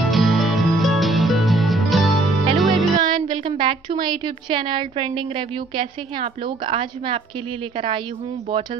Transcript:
Hello everyone, welcome back to my YouTube channel trending review. कैसे हैं आप लोग? आज मैं आपके लिए लेकर आई हूँ बॉटल।